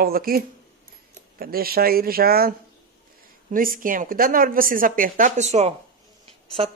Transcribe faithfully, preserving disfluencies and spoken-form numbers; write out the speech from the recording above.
Aqui, para deixar ele já no esquema. Cuidado na hora de vocês apertar, pessoal. Essa